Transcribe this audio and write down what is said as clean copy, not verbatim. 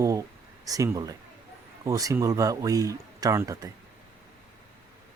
ও সিম্বলে, ও symbol বা ওই টার্নটাতে।